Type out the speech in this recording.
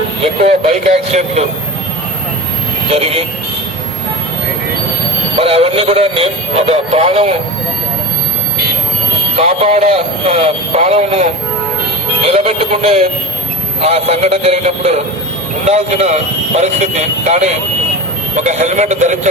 ఎక్కువ బైక్ యాక్సిడెంట్లు జరిగి మరి అవన్నీ కూడా ఒక ప్రాణం ప్రాణము నిలబెట్టుకునే ఆ సంఘటన జరిగినప్పుడు ఉండాల్సిన పరిస్థితి. కానీ ఒక హెల్మెట్ ధరించ.